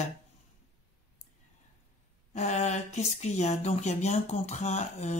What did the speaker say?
Qu'est-ce qu'il y a? Donc, il y a bien un contrat.